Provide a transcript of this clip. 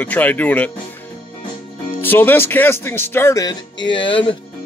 Try doing it. So this casting started in